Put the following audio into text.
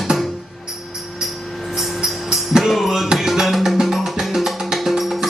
ധ്രുവതി തന്നെ.